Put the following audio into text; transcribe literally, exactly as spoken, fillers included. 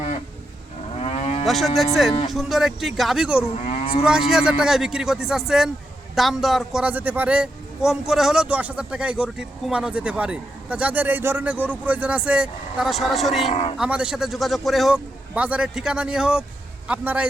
দর্শক দেখছেন, সুন্দর একটি গাভী গরু চুরাশি হাজার টাকায় বিক্রি করতে চাচ্ছেন। দাম দর করা যেতে পারে, কম করে হলেও দশ হাজার টাকায় গরুটি কমানো যেতে পারে। তা যাদের এই ধরনের গরু প্রয়োজন আছে, তারা সরাসরি আমাদের সাথে যোগাযোগ করে হোক, বাজারের ঠিকানা নিয়ে হোক, আপনারা এই।